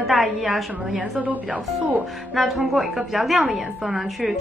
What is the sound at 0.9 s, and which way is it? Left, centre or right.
A woman's voice, right.